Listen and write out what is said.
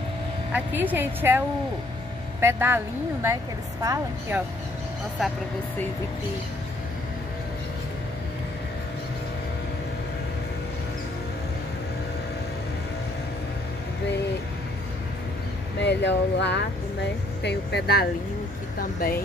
Aqui, gente, é o pedalinho, né, que eles falam aqui, ó. Vou mostrar pra vocês aqui. Ver melhor o lago, né? Tem o pedalinho aqui também.